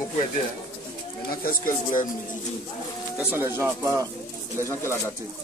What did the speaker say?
Beaucoup aidé, hein. Maintenant, qu'est-ce qu'elle voulait nous dire? Quels sont les gens à part les gens qu'elle a gâtés?